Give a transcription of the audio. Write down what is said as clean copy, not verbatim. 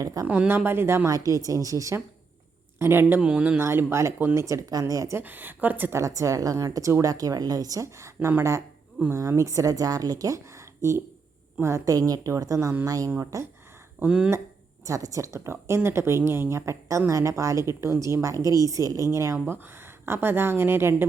എടുക്കാം. ഒന്നാം പാൽ ഇതാ മാറ്റി വെച്ചതിന് ശേഷം രണ്ടും മൂന്നും നാലും പാലൊക്കെ ഒന്നിച്ചെടുക്കാമെന്ന് വിചാരിച്ച് കുറച്ച് തിളച്ച വെള്ളം അങ്ങോട്ട് ചൂടാക്കിയ വെള്ളം ഒഴിച്ച് നമ്മുടെ മിക്സിയുടെ ജാറിലേക്ക് ഈ തേങ്ങ ഇട്ട് കൊടുത്ത് നന്നായി അങ്ങോട്ട് ഒന്ന് ചതച്ചെടുത്തിട്ടോ. എന്നിട്ട് പിഴിഞ്ഞ് കഴിഞ്ഞാൽ പെട്ടെന്ന് തന്നെ പാൽ കിട്ടുകയും ചെയ്യും. ഭയങ്കര ഈസിയല്ലേ ഇങ്ങനെ ആകുമ്പോൾ. അപ്പോൾ അതാ അങ്ങനെ രണ്ട്.